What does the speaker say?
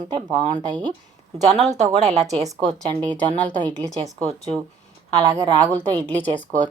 బాగుంటాయి. జొన్నలతో కూడా ఇలా చేసుకోవచ్చండి. జొన్నలతో ఇడ్లీ చేసుకోవచ్చు, అలాగే రాగులతో ఇడ్లీ చేసుకోవచ్చు.